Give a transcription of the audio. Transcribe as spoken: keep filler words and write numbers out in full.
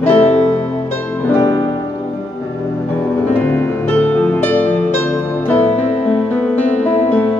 (no speech)